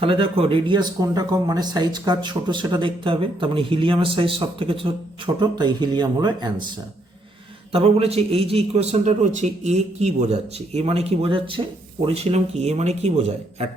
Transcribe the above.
তাহলে দেখো রেডিয়াস কোনটা কম, মানে সাইজ কার ছোট সেটা দেখতে হবে। তার মানে হিলিয়ামের সাইজ সব থেকে ছোট, তাই হিলিয়াম হলো অ্যান্সার। তারপর বলেছি এই যে ইকুয়েশনটা রয়েছে এ কি বোঝাচ্ছে, এ মানে কি বোঝাচ্ছে, পড়েছিলাম কি, এ মানে কি বোঝায়?